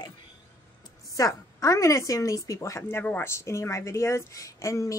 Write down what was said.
So, I'm going to assume these people have never watched any of my videos, and